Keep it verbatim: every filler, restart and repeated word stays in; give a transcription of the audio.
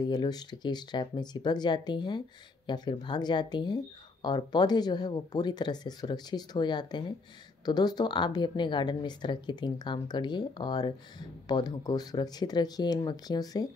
Yellow sticky trap में चिपक जाती हैं या फिर भाग जाती हैं और पौधे जो है वो पूरी तरह से सुरक्षित हो जाते हैं। तो दोस्तों, आप भी अपने गार्डन में इस तरह के तीन काम करिए और पौधों को सुरक्षित रखिए इन मक्खियों से।